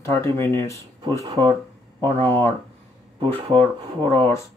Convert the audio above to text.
30 minutes, push for 1 hour, push for 4 hours.